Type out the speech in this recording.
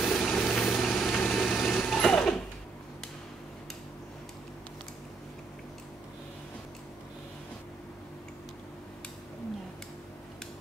No.